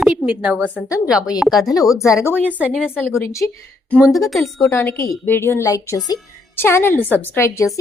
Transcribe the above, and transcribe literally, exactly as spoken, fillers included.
దీప్ మీద నవ్వసంతం రాబోయే కథలో జరగబోయే సన్నివేశాల గురించి ముందుగా తెలుసుకోవడానికి వీడియోని లైక్ చేసి ఛానల్ను సబ్స్క్రైబ్ చేసి.